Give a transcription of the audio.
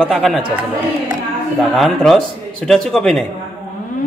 Letakkan aja sendoknya. Letakkan terus, sudah cukup ini.